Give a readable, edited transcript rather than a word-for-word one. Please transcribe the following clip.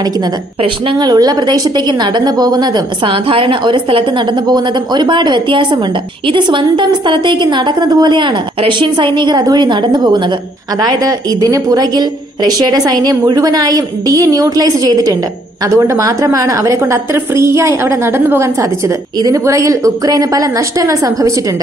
കാണിക്കുന്നത്. പ്രശ്നങ്ങളുള്ള പ്രദേശത്തേക്ക് നടന്നു പോകുന്നതും സാധാരണ ഒരു സ്ഥലത്ത് നടന്നു പോകുന്നതും ഒരുപാട് വ്യത്യാസമുണ്ട്. ഇത് സ്വന്തം സ്ഥലത്തേക്ക് നടക്കുന്നത് പോലെയാണ് റഷ്യൻ സൈനികർ അതുവഴി നടന്നു പോകുന്നത്. അതായത് ഇതിന് പുറകിൽ റഷ്യയുടെ സൈന്യം മുഴുവനായും ഡീ ന്യൂട്രലൈസ് ചെയ്തിട്ടുണ്ട്. അതുകൊണ്ട് മാത്രമാണ് അവരെ കൊണ്ട് അത്ര ഫ്രീ ആയി അവിടെ നടന്നു പോകാൻ സാധിച്ചത്. ഇതിനു പുറകിൽ ഉക്രൈന് പല നഷ്ടങ്ങൾ സംഭവിച്ചിട്ടുണ്ട്.